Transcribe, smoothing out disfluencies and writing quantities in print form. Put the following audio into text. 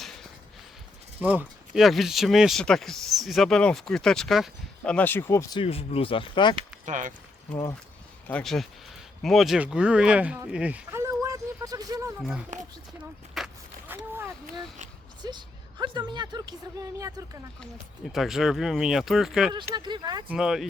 No, jak widzicie, my jeszcze tak z Izabelą w kurteczkach, a nasi chłopcy już w bluzach, tak? Tak. No, także młodzież góruje i Ale ładnie, patrz, jak zielono tam było przed chwilą. Ale ładnie. Widzisz? Chodź do miniaturki, zrobimy miniaturkę na koniec. I także robimy miniaturkę. Możesz nagrywać. No i